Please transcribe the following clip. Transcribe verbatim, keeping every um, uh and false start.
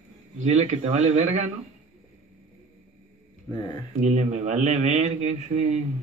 Pues dile que te vale verga, ¿no? Nah. Dile, me vale verga ese.